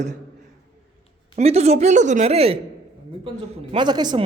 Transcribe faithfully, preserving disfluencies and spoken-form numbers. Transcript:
मी तर झोपलेलो होतो ना रे. मी पण झोपून. माझा काय संबंध?